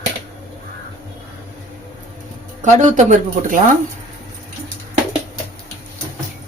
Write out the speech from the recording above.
கடுகு பருப்பு போட்டுக்கலாம்.